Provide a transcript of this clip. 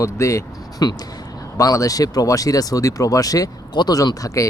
মধ্যে বাংলাদেশে প্রবাসীরা সৌদি প্রবাসে কতজন থাকে।